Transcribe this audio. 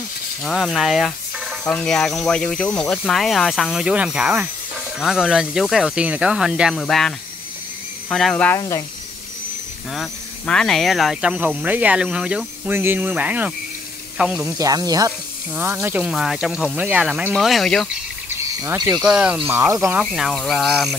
Đó, hôm nay con ra con quay cho cô chú một ít máy xăng cho chú tham khảo ha. Đó, con lên cho chú cái đầu tiên là có Honda 13 nè. Honda 13 anh Tiền. Đó, máy này là trong thùng lấy ra luôn hả chú, nguyên zin nguyên bản luôn, không đụng chạm gì hết. Đó, nói chung mà trong thùng lấy ra là máy mới thôi chú. Nó chưa có mở con ốc nào hoặc là mình.